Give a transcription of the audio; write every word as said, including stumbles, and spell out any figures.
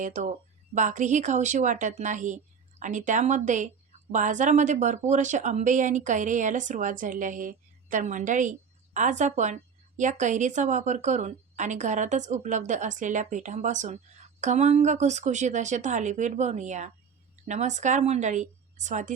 येतो, भाकरीही खाऊशी वाटत नाही आणि त्यामध्ये बाजारामध्ये भरपूर असे आंबे आणि कैरे यायला सुरुवात झाली आहे. तर मंडळी, आज आपण या कैरीचा वापर करून आणि घरातच उपलब्ध असलेल्या पिठांपासून खमंग खुसखुशीत असे थालीपीठ बनवूया. नमस्कार मंडळी, स्वाती.